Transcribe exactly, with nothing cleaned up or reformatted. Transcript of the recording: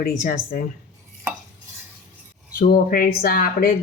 પડી જશે. જુઓ ફ્રેન્ડ્સ, આ આપણે.